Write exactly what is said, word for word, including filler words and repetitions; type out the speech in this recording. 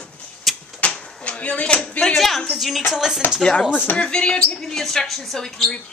You'll need to Okay, put it down because you need to listen to the Yeah, I'm rules. listening. We're videotaping the instructions so we can re-